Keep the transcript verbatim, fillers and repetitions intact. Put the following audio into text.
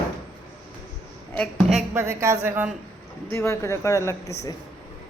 এক একবারে কাজ এখন দুইবার করে করা লাগতেছে।